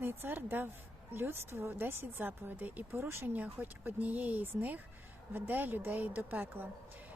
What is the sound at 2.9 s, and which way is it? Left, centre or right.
Speech, right.